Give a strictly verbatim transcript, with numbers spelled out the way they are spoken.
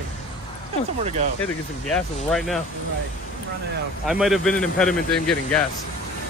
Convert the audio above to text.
Got somewhere to go. I had to get some gas right now. Right. I'm running out. I might have been an impediment to him getting gas.